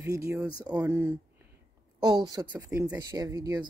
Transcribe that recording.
Videos on all sorts of things. I share videos.